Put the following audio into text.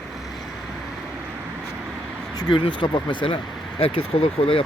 Şu gördüğünüz kapak mesela herkes kolay kolay.